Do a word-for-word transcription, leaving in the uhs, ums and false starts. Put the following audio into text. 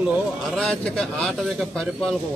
అరాచక ఆటవిక పరిపాలనకు.